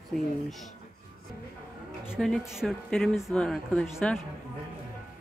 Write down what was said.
İnmiş. Şöyle tişörtlerimiz var arkadaşlar.